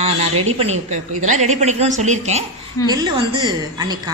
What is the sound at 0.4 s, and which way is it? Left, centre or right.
A woman's voice, centre.